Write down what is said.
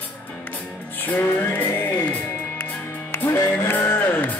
Cherry Flavor.